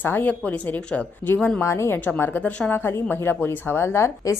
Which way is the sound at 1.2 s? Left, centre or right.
Left.